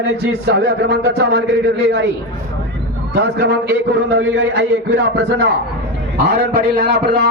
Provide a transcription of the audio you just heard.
फायनलची सहाव्या क्रमांकाचा मानकरी ठरली गाडी. तास क्रमांक 1 वरून धावलेली गाडी आई एकविरा प्रसन्न आरण पाटील नाना प्रधान.